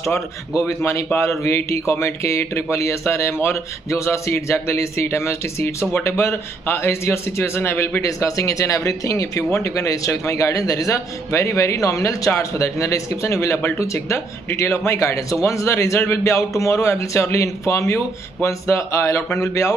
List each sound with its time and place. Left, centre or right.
0.7 s a man's voice: left
8.0 s speech: left
11.3 s speech: left
12.3 s a man's voice: left